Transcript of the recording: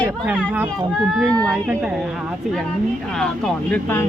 ก็บแผ่นพับของคุณพึ่งไว้ตั้งแต่หาเสียงก่อนเลือกตั้ง